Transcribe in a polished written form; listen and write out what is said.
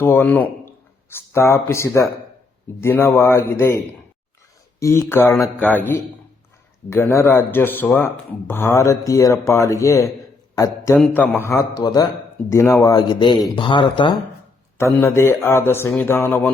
ಸ್ಥಾಪಿಸಿದ ದಿನವಾಗಿದೆ. ಈ ಕಾರಣಕ್ಕಾಗಿ ಗಣರಾಜ್ಯೋತ್ಸವ ಭಾರತೀಯರ ಪಾಲಿಗೆ ಅತ್ಯಂತ ಮಹತ್ವದ ದಿನವಾಗಿದೆ. ಭಾರತ ತನ್ನದೇ ಆದ ಸಂವಿಧಾನವನ್ನು.